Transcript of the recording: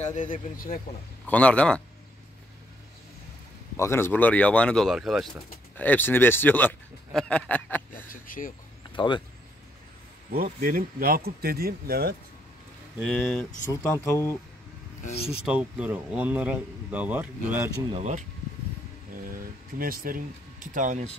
Geldi hedefin içine konar. Konar değil mi? Bakınız buraları yabani dolu arkadaşlar. Hepsini besliyorlar. Yapacak bir şey yok. Tabii. Bu benim Yakup dediğim Levent. Sultan tavuğu, süs tavukları onlara da var. Güvercin de var. Kümeslerin iki tanesi.